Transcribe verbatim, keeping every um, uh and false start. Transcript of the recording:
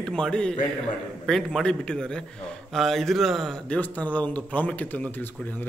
ಮಾಡಿ ಪೇಂಟ್ ಮಾಡಿ. ಪೇಂಟ್ ಮಾಡಿ ಬಿಟ್ಟಿದ್ದಾರೆ. ಆ, ಇದರ ದೇವಸ್ಥಾನದ ಒಂದು ಪ್ರಾಮುಖ್ಯತೆಯನ್ನು ತಿಳಿಸ್ಕೊಡಿ. ಅಂದರೆ.